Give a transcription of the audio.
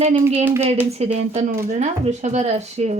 ನಿಮ್ಗೆ ಏನು ಗೈಡೆನ್ಸ್ ಇದೆ ಅಂತ ನೋಡೋಣ. ವೃಷಭ ರಾಶಿ.